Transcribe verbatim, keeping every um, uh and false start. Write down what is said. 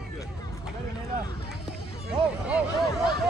Go, go, go, go.